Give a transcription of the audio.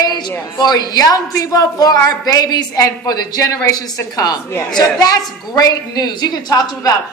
For young people, for our babies, and for the generations to come. Yes. So that's great news. You can talk to them about